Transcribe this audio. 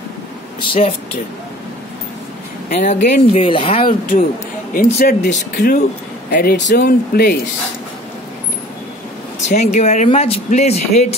shaft. And again we will have to insert the screw at its own place. Thank you very much. Please hit